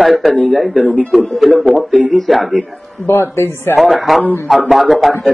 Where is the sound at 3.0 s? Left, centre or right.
Left.